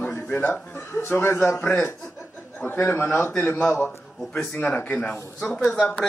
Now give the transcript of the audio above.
Libela soki eza prête kotelema na otelema awa, opesi nga na ke na yango. Soki mpe eza prête.